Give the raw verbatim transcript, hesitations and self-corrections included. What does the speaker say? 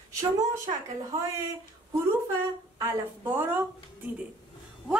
شما شکل های حروف الفبا را دیدید. و.